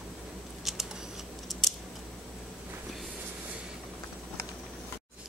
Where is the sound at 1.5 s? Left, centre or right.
Centre.